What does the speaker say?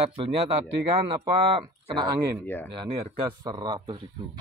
Labelnya tadi kan apa kena angin. Ya, ini harga 100.000.